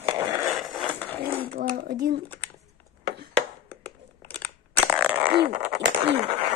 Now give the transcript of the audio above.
3, 2, 1. Пів, і пів.